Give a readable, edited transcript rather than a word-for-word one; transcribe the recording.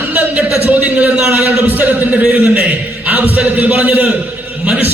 അന്തം കെട്ട ചോദ്യങ്ങൾ എന്നാണ് അയാളുടെ പുസ്തകത്തിന്റെ പേര് തന്നെ. ആ പുസ്തകത്തിൽ പറഞ്ഞത്, മനുഷ്യ